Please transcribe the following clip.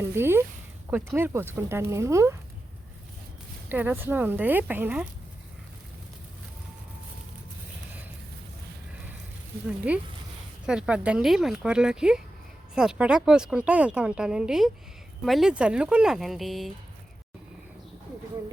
అండి కొత్తిమీర కోసుకుంటాను నేను. టెర్రస్లో ఉంది పైన. ఇదిగోండి సరిపోద్దండి మన కూరలోకి సరిపడా కోసుకుంటా వెళ్తూ ఉంటానండి. మళ్ళీ జల్లుకున్నానండి. ఇదిగోండి.